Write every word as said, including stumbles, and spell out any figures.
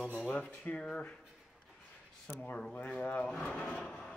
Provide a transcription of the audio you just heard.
On the left here, similar layout.